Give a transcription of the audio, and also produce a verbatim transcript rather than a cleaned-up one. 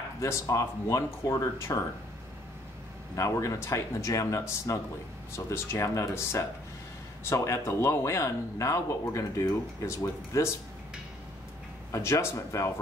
This off one quarter turn. Now we're gonna tighten the jam nut snugly. So this jam nut is set. So at the low end, now what we're gonna do is with this adjustment valve